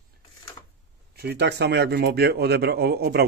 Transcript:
Czyli tak samo jakbym obrał.